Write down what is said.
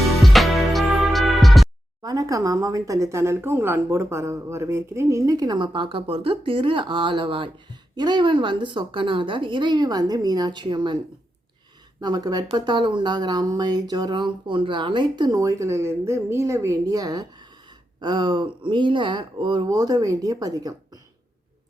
வணக்கம், அம்மாவின் தந்தை சேனலுக்கு உங்களை அன்போடு வரவேற்கிறேன். இன்றைக்கி நம்ம பார்க்க போகிறது திரு ஆலவாய். இறைவன் வந்து சொக்கநாதர், இறைவி வந்து மீனாட்சி அம்மன். நமக்கு வெப்பத்தால் உண்டாகிற அம்மை, ஜுரம் போன்ற அனைத்து நோய்களிலிருந்து மீள ஒரு ஓத வேண்டிய பதிகம்.